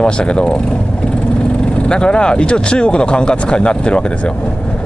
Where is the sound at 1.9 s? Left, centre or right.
Centre.